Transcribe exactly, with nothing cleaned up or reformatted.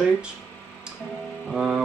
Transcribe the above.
Uh,